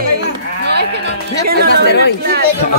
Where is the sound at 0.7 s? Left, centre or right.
Right.